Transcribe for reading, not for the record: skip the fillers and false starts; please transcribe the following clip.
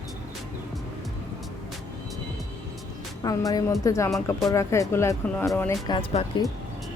আলমারির মধ্যে জামা কাপড় রাখা, এগুলো এখনও আরও অনেক কাজ বাকি।